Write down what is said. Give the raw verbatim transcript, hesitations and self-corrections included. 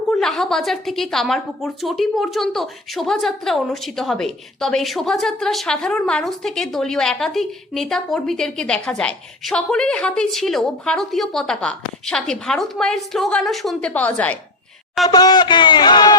লাহা বাজার থেকে কামারপুকুর চটি পর্যন্ত শোভাযাত্রা অনুষ্ঠিত হবে। তবে এই শোভাযাত্রা সাধারণ মানুষ থেকে দলীয় একাধিক নেতা কর্মীদেরকে দেখা যায়। সকলেরই হাতেই ছিল ভারতীয় পতাকা, সাথে ভারত মায়ের স্লোগানও শুনতে পাওয়া যায়। মাতা কি।